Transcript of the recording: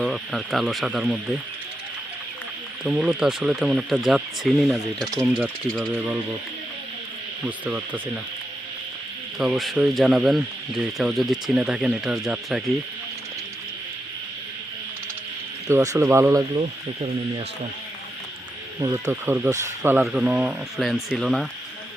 আপনার কালো সাদার মধ্যে। তো মূলত আসলে তেমন একটা জাত চিনি না যে এটা কোন জাত, কিভাবে বলবো বুঝতে পারতেছি না। তো অবশ্যই জানাবেন যে কেউ যদি চিনে থাকেন এটার যাত্রা কি। তো আসলে ভালো লাগলো, এই কারণে নিয়ে আসলাম। মূলত খরগোশ পালার কোনো প্ল্যান ছিল না।